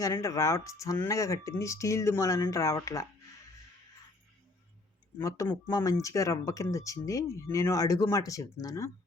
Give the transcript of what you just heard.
కానీ సన్నగా కట్టింది, స్టీల్ది మూలనంటే రావట్లా. మొత్తం ఉప్మా మంచిగా రవ్వ కింద వచ్చింది. నేను అడుగు మాట చెబుతున్నాను.